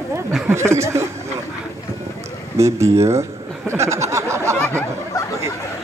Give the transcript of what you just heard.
Maybe ya.